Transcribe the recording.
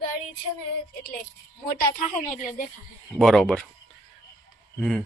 ગાડી છે ને, એટલે મોટા થાય ને એટલે દેખાય. બરોબર.